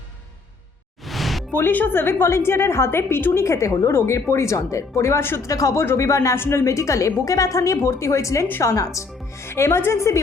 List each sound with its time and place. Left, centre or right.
1.0 s music: centre
1.5 s a woman's voice: left
3.3 s a woman's voice: left
5.2 s a woman's voice: left
5.5 s speech: left
5.7 s a woman's voice: left
6.0 s a woman's voice: left